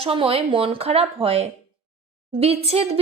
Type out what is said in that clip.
সময় মন খারাপ হয়। বিচ্ছেদ।